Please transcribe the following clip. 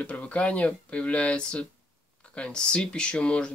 Привыкание появляется, какая-нибудь сыпь еще может.